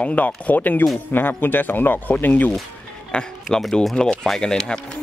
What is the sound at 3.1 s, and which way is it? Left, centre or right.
Speech, left.